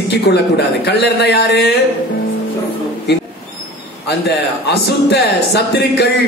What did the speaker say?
சிக்கிக் கொள்ளக்கூடாது. கள்ளர்னா யாரு? அந்த அசுத்த சத்துருக்கள்.